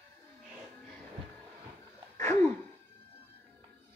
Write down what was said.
Come on.